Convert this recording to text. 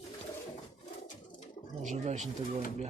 Może weźmie te gołębie.